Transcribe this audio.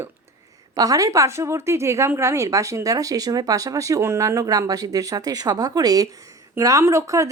পাহাড়ের পার্শ্ববর্তী ঢেগাম গ্রামের বাসিন্দারা সেই সময় পাশাপাশি অন্যান্য গ্রামবাসীদের সাথে সভা করে গ্রাম রক্ষার।